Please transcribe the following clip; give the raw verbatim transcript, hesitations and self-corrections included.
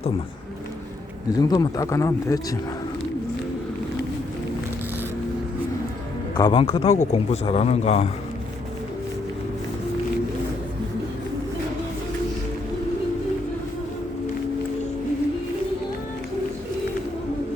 정도만, 이 정도만 닦아놔면 됐지. 뭐. 가방 크다고 공부 잘하는가?